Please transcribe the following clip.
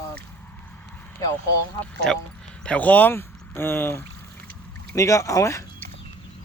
แถวคลองครับ แถว คลอง แถวคลอง เออ นี่ก็เอาไหม